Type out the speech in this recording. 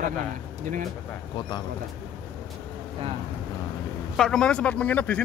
Jenengan? Kota. Kota. Nah. Pak, kemarin sempat menginap di sini.